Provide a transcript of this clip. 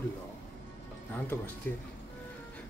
るよ。なんとかして。